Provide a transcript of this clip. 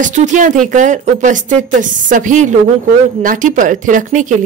प्रस्तुतियां देकर उपस्थित सभी लोगों को नाटी पर थिरकने के लिए।